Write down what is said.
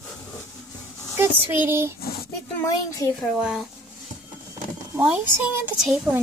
Good, sweetie. We've been waiting for you for a while. Why are you sitting at the table?